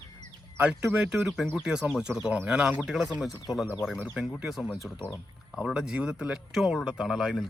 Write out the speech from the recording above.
ultimate ഒരു പെൺകുട്ടിയെ സംബന്ധിച്ചിടത്തോളം, ഞാൻ ആൺകുട്ടികളെ സംബന്ധിച്ചിടത്തോളം അല്ല പറയുന്നത്, ഒരു പെൺകുട്ടിയെ സംബന്ധിച്ചിടത്തോളം അവളുടെ ജീവിതത്തിൽ ഏറ്റവും അവളുടെ തണലായി നിൽക്കുന്ന